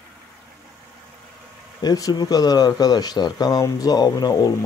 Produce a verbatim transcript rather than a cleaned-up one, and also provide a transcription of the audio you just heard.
Hepsi bu kadar arkadaşlar. Kanalımıza abone olmayı